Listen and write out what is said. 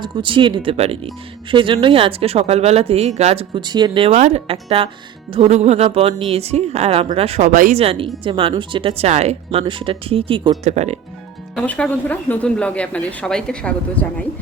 গুছিয়ে নিতে পারিনি। সেই জন্যই আজকে সকালবেলাতেই গাছ গুছিয়ে নেওয়ার একটা ধনুক ভাঙা পণ নিয়েছি। আর আমরা সবাই জানি যে মানুষ যেটা চায় মানুষ সেটা ঠিকই করতে পারে। নমস্কার বন্ধুরা, নতুন ব্লগে আপনাদের সবাইকে স্বাগত জানাই।